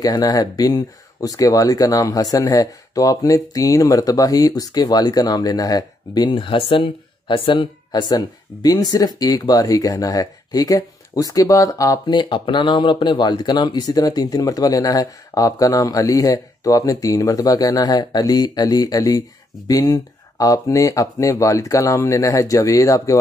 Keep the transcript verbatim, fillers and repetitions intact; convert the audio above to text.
कहना है बिन, उसके वालिद का नाम हसन है, तो आपने तीन मरतबा ही उसके वालिद का नाम लेना है, बिन हसन, हसन, हसन। बिन सिर्फ एक बार ही कहना है, ठीक है। उसके बाद आपने अपना नाम और अपने वालिद का नाम इसी तरह तीन तीन मरतबा लेना है। आपका नाम अली है तो आपने तीन मरतबा कहना है अली, अली, अली। बिन आपने अपने वालिद का नाम लेना है, जावेद आपके।